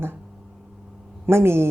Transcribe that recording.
นะ ไม่มี